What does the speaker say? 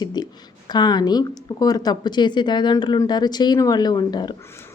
కానీ ఒక్కొక్కరు తప్పు చేసే తల్లిదండ్రులు ఉంటారు, చేయని వాళ్ళు ఉంటారు.